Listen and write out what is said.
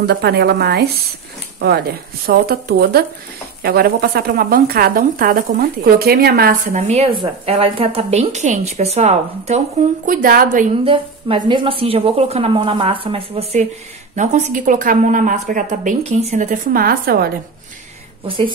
Da panela mais, olha, solta toda. E agora eu vou passar pra uma bancada untada com manteiga. Coloquei minha massa na mesa, ela tá bem quente, pessoal. Então, com cuidado ainda, mas mesmo assim já vou colocando a mão na massa, mas se você não conseguir colocar a mão na massa, porque ela tá bem quente, ainda até fumaça, olha. Vocês